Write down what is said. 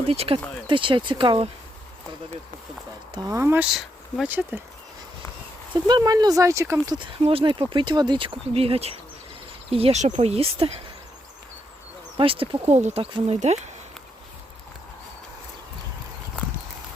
Водичка тече, цікаво. Продавец консультант. Там аж, бачите? Тут нормально зайчикам тут можна і попити водичку, побігати. І є що поїсти. Бачите, по колу так воно йде.